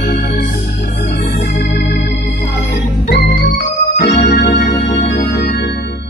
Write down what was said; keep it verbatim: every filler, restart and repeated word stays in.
Thank you, Jesus. Hallelujah. Hallelujah.